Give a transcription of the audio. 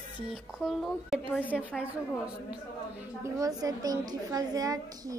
Círculo, depois você faz o rosto. E você tem que fazer aqui.